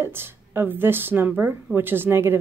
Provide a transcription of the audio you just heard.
Of this number, which is negative